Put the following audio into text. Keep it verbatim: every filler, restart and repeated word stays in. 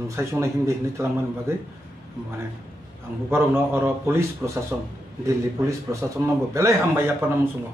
Saichungnai hindi hinui twlangmani bagui mane ang borokno oro police প্রশাসন, Delhi police প্রশাসন no belai hambai yapharna muchungo.